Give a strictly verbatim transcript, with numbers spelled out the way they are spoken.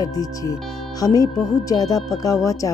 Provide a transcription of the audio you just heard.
कर दीजिए। हमें बहुत ज़्यादा पका हुआ चावल।